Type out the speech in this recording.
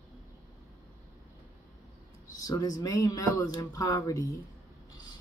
So this main male is in poverty.